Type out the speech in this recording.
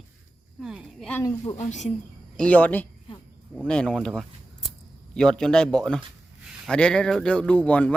ไม่ ไปเอาในกระปุกออมสิน เอ็งหยอดนี่ ครับ โอ้ แน่นอนแต่ว่า หยอดจนได้เบาะเนาะ เดี๋ยวดูก่อน